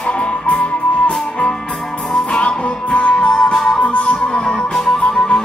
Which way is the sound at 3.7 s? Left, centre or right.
Left.